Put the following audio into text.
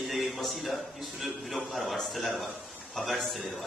Yayılmasıyla bir sürü bloglar var, siteler var, haber siteleri var.